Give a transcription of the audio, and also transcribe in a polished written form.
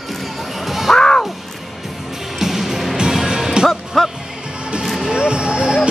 Wow! Hop, hop.